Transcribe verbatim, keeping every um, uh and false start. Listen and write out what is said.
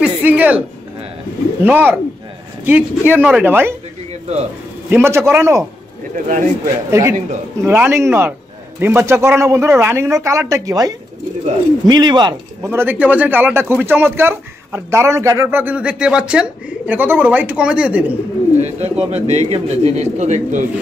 Single নর, কি কি এর নর এটা ভাই? ডিম বাচ্চা করানো? এটা রানিং। রানিং নর, ডিম বাচ্চা করানো বন্ধুরা। রানিং নর, কালারটা কি ভাই? মিলিবার। বন্ধুরা দেখতে পাচ্ছেন কালারটা খুবই চমৎকার, আর দাঁড়ানো গাটারটা কিন্তু দেখতে পাচ্ছেন। এটা কত বড় ভাই? একটু কমে দিয়ে দেবেন। এটা কমে দেই কেমনে, জিনিস তো দেখতে হইবে।